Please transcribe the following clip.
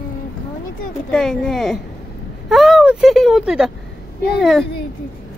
顔に手を痛いね。ああ、お尻持ってた。やだ。